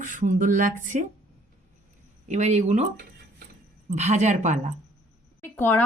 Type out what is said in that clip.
সুন্দর লাগছে। এবার এগুলো ভাজার পালা। কড়া।